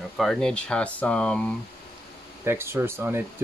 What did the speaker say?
Carnage has some textures on it.